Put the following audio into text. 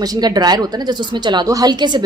Machine का dryer होता है ना, जैसे उसमें चला दो हल्के से।